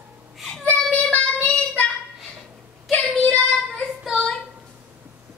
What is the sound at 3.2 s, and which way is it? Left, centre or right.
Child singing, centre.